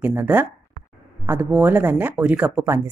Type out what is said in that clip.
അതുപോലെ തന്നെ 1 കപ്പ് പഞ്ചസാര.